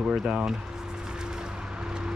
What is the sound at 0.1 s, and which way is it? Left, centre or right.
Speech, right.